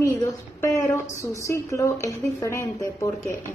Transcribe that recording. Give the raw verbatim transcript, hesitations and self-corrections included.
Unidos, pero su ciclo es diferente porque